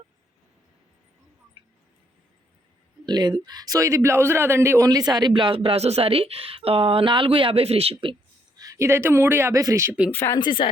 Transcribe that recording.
లేదు. సో ఇది బ్లౌజ్ రాదండి, only sari, brasso sari. 450 free shipping. ఇదైతే 350 free shipping. Fancy sari.